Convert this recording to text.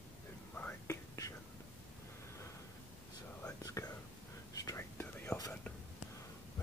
In my kitchen. So let's go straight to the oven.